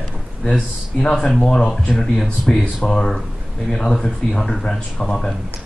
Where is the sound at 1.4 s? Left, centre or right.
Centre.